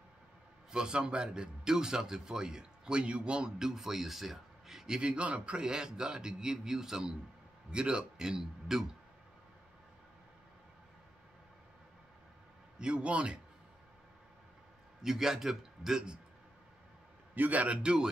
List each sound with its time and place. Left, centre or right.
0.7 s a man's voice: centre
12.7 s a man's voice: centre
15.0 s a man's voice: centre
17.4 s a man's voice: right
17.8 s a man's voice: centre